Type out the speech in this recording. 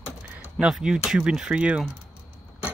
Enough YouTubing for you.